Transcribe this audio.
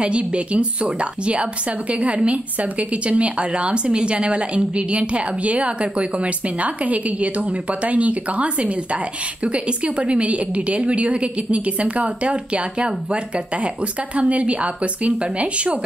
है जी baking soda. ये अब सबके घर में, सबके किचन में आराम से मिल जाने वाला इंग्रेडिएंट है। अब ये आकर कोई कमेंट्स में ना कहे कि ये तो हमें पता ही नहीं कि कहाँ से मिलता है, क्योंकि इसके ऊपर भी मेरी एक डिटेल वीडियो है कि कितनी किस्म का होता है और क्या क्या वर्क करता है। उसका थंबनेल भी आपको स्क्रीन पर मैं शो।